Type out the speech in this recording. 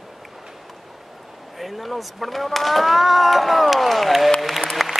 Ainda não se perdeu nada!